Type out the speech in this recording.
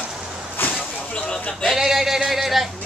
Đây đây đây đây đây đây đây.